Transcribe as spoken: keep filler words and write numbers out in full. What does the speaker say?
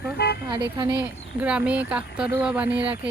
আর এখানে গ্রামে কাকতাড়ুয়া বানিয়ে রাখে।